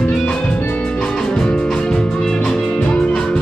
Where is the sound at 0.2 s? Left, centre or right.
Left.